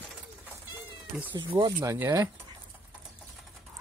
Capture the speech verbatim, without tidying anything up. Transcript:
Jesteś głodna, nie?